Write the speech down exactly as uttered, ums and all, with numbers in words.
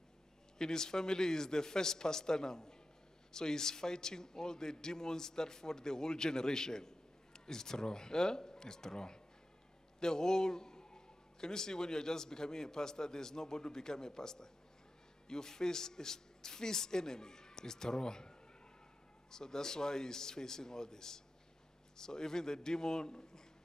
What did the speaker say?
In his family, he's the first pastor now. So he's fighting all the demons that fought the whole generation. It's true. Huh? It's true. The whole. Can you see when you're just becoming a pastor, there's nobody to become a pastor. You face a fierce enemy. It's true. So that's why he's facing all this. So even the demon.